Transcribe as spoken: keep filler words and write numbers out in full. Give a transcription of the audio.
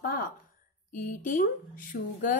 Eating sugar.